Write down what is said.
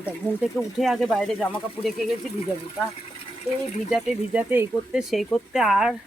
ঘুম থেকে উঠে আগে বাইরে জামা কাপড় রেখে গেছি, ভিজাবো। তা এই ভিজাতে ভিজাতে এই করতে সেই করতে আর।